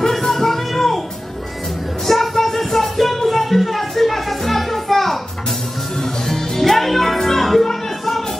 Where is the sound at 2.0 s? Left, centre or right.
Centre.